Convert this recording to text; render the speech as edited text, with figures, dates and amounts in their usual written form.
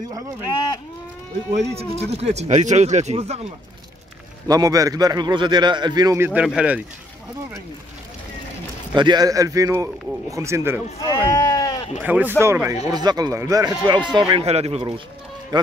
41 وهذه 39. هذه 39. ورزق الله. اللهم بارك. البارح البروجه دايرة 2100 درهم بحال هذه. 41. هذه 2050 درهم. حوالي 46 ورزق الله. البارح تباعوا ب 46 بحال هذه في البروج.